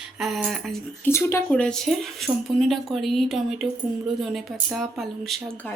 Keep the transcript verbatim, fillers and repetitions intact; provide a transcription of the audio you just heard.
কিছুটা করেছে, সম্পূর্ণটা করেনি। টমেটো, কুমড়ো, ধনেপাতা, পালং শাক, গাজর।